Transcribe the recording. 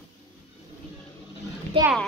Dad.